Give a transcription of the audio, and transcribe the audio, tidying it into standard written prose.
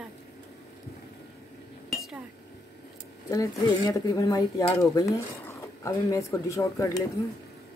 चलें, सेवइयाँ तकरीबन हमारी तैयार हो गई हैं। अभी मैं इसको डिश आउट कर लेती हूँ।